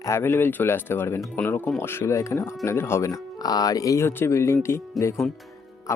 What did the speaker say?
Available চলে আসতে পারবেন, কোনো রকম অসুবিধা এখানে আপনাদের হবে না। আর এই হচ্ছে বিল্ডিংটি, দেখুন।